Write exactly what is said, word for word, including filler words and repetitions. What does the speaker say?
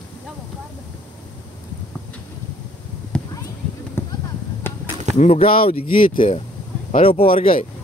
Nu gaudyk, Gyti. Ar jau pavargai?